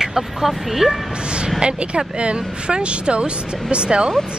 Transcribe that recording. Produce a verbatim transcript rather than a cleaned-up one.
Of coffee. En ik heb een French toast besteld.